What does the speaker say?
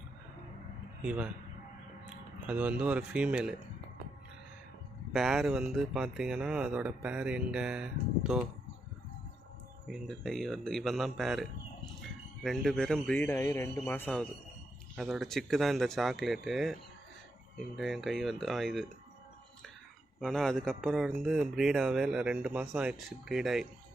இவன் அது வந்து ஒரு ஃபீமேலு. பேர் வந்து பார்த்தீங்கன்னா அதோட பேர் எங்கே தோ எங்கள் கை வந்து இவன் தான் பேர். ரெண்டு பேரும் ப்ரீடாகி 2 மாதம் ஆகுது. அதோட சிக்கு தான் இந்த சாக்லேட்டு. எங்கே என் கை வந்து இது. ஆனால் அதுக்கப்புறம் வந்து ப்ரீடாகவே இல்லை. 2 மாதம் ஆயிடுச்சு ப்ரீடாகி.